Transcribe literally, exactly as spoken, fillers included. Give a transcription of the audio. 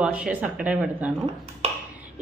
Wash చేసి అక్కడే పెడతాను.